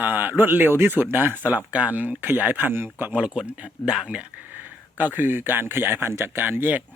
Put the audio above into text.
รวดเร็วที่สุดนะสำหรับการขยายพันธุ์กวักมรกตด่างเนี่ย ก็คือการขยายพันธุ์จากการแยก